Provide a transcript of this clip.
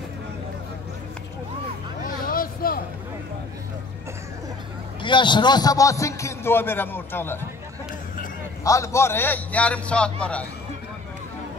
Quyosh rosa botsin, keyin duo beraman o'rtoqlar. Hali bor, yarim soat bor hali.